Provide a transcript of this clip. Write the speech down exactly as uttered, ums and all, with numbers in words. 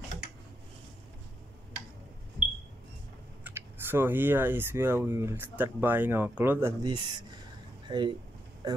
So here is where we will start buying our clothes. At this I, I.